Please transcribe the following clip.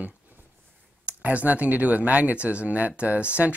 Has nothing to do with magnetism. That